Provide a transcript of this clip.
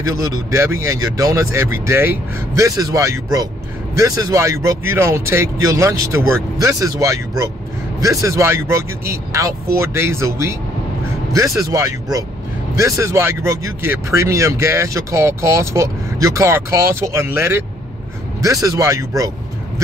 Your little Debbie and your donuts every day. This is why you broke. This is why you broke. You don't take your lunch to work. This is why you broke. This is why you broke. You eat out 4 days a week. This is why you broke. This is why you broke. You get premium gas. Your car costs for unleaded. This is why you broke.